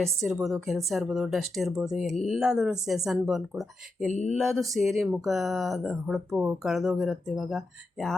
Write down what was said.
Stress ಇರ್ಬೋದು, ಕೆಲಸ ಇರ್ಬೋದು, ಡಸ್ಟ್ ಇರ್ಬೋದು, ಎಲ್ಲದೂ ಸನ್ಬರ್ನ್ ಕೂಡ ಎಲ್ಲದೂ ಸೇರಿ ಮುಖದ ಹೊಳಪು ಕಳೆದೋಗಿರುತ್ತೆ ಇವಾಗ.